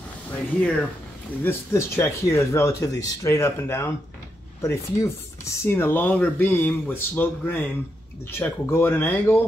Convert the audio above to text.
Right here, this check here is relatively straight up and down. But if you've seen a longer beam with sloped grain, the check will go at an angle.